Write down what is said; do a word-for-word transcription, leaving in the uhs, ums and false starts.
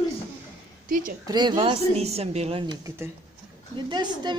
Pre vas nisam bila nigde. Gde ste?